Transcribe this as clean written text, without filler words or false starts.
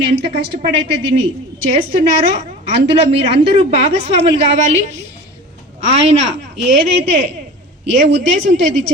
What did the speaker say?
ఎంత కష్టపడైతే దీన్ని చేస్తున్నారో అందులో మీరందరూ భాగస్వాములు కావాలి. ఆయన ఏదైతే ఏ ఉద్దేశంతో ఇది.